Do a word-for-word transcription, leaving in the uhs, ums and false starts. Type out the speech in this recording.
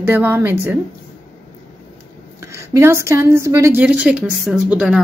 Devam edin. Biraz kendinizi böyle geri çekmişsiniz bu dönem.